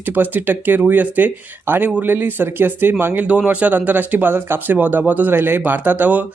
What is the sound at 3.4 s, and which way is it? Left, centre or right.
Speech, centre.